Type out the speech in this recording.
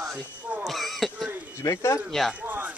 Did you make that? Yeah.